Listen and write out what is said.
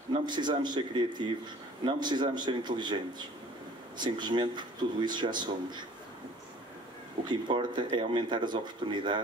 Não precisamos ser criativos, não precisamos ser inteligentes. Simplesmente porque tudo isso já somos. O que importa é aumentar as oportunidades.